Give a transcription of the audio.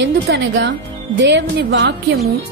ఎందుకనగా దేవుని వాక్యము.